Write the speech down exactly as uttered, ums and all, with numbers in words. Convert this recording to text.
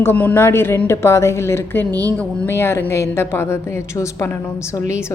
உங்கள் முன்னாடி ரெண்டு பாதைகள் இருக்குது, நீங்கள் உண்மையாக இருங்க, எந்த பாதத்தை சூஸ் பண்ணணும்னு சொல்லி. ஸோ.